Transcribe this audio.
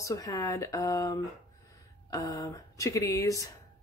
Also had chickadees.